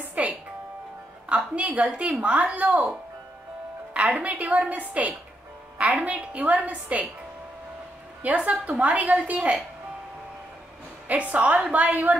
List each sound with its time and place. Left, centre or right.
0.0 s music: right
1.3 s a woman's voice: right
4.2 s a woman's voice: right
8.2 s a woman's voice: right
11.1 s a woman's voice: right